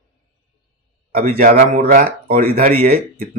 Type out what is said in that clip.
अभी ज़्यादा मुड़ रहा है और इधर ये इतना।